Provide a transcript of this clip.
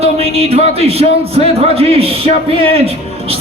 Mini 2025.